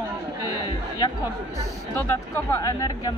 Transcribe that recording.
Jako dodatkowa energia.